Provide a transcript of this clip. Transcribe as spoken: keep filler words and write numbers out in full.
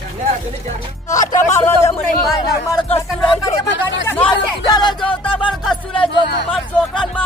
આટા મારવા દે મને ભાઈ, મારે કશું નહીં જોતું. મારું રૂપિયા નહીં જોતા, મારે કશું નહીં જોતું. મારા છોકરાને.